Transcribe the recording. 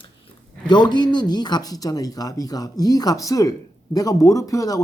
여기 있는 이 값 있잖아, 이 값, 이 값. 이 값을 내가 뭐로 표현하고